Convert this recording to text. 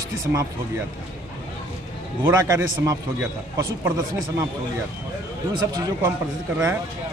समाप्त हो गया था, घोड़ा का रेस समाप्त हो गया था, पशु प्रदर्शनी समाप्त हो गया था। उन सब चीज़ों को हम प्रदर्शित कर रहे हैं।